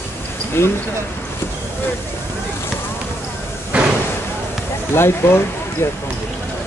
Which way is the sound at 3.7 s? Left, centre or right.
Centre.